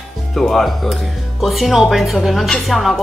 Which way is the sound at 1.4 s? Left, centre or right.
Centre.